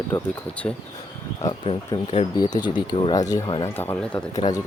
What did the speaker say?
Topic হচ্ছে প্রেমিক প্রেমিকার বিয়েতে যদি কেউ রাজি হয় না, তাহলে তাদেরকে রাজি।